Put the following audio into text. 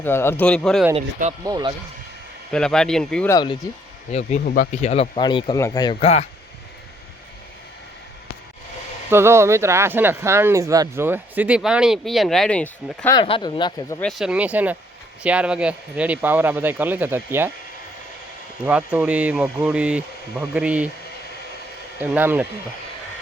અડધોરી ભરી હોય ને એટલે તપ બહુ લાગે. પેલા પાડીઓને પીવરાવ લીધી, એ ભીહું બાકી છે. હાલો, પાણી કલાક ગાયો ઘા. તો જો મિત્ર, આ છે ને ખાંડની જ વાત જોવે, સીધી પાણી પીએ ને રાયડું ખાંડ હાટું જ નાખે. તો સ્પેશિયલ મેં છે ને 4 વાગે રેડી પાવરા બધા કરી લીધા હતા ત્યાં. વાતુડી, મઘુડી, ભગરી એમ નામ નથી.